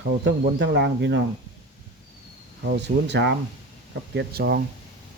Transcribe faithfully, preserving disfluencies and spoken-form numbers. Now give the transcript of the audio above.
เขาทั้งบนทั้งล่างพี่น้อง เขาศูนย์สามกับเจ็ดสอง